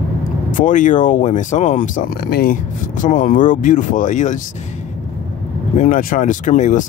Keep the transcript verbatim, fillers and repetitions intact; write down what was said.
forty-year-old women. Some of them, some, I mean, some of them real beautiful. Like, you know, just, I mean, I'm not trying to discriminate, but